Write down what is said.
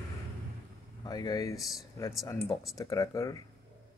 Hi guys, let's unbox the cracker.